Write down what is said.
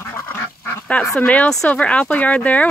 That's the male Silver Appleyard there.